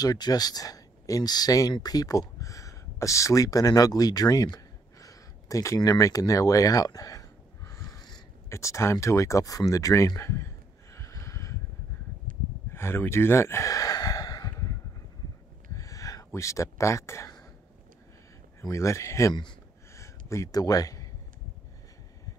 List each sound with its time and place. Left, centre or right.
0.0 s speech: left
5.8 s a sound: left
8.5 s speech: left
12.7 s sigh: left
15.7 s a sound: left
16.3 s speech: left
18.6 s speech: left
20.0 s a sound: left
20.6 s a man's voice: left